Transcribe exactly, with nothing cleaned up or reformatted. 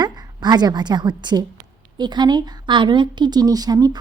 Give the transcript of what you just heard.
ভাজা ভাজা হচ্ছে। এখানে আরও একটি জিনিস আমি।